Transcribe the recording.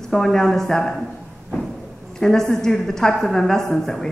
It's going down to 7. And this is due to the types of investments that we